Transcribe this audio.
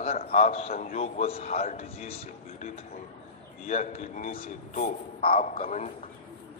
अगर आप संजोगवश heart disease से पीड़ित हैं या किडनी से, तो आप कमेंट।